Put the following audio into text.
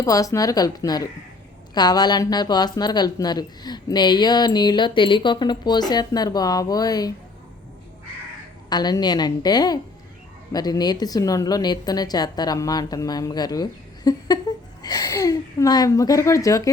పోస్తున్నారు, కలుపుతున్నారు, కావాలంటున్నారు, పోస్తున్నారు, కలుపుతున్నారు. నెయ్యో నీళ్ళో తెలియకోకుండా పోసేస్తున్నారు బాబోయ్. అలా నేనంటే మరి నేతి సున్నుండలో నేతితోనే చేస్తారమ్మా అంటుంది మా అమ్మగారు. మా అమ్మగారు కూడా జోకే.